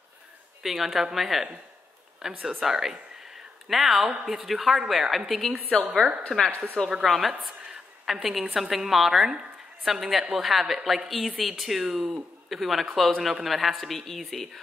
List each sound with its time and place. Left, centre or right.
0.6 s a man's voice: centre
5.7 s a woman's voice: centre
7.0 s a man's voice: centre